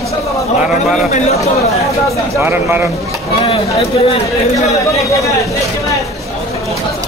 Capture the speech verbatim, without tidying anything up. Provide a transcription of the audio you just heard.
মারন মারন মারন মারন।